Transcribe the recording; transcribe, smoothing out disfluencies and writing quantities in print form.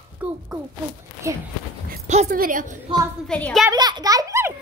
Go, go, go. Here. Pause the video. Pause the video. Yeah, guys, we got to.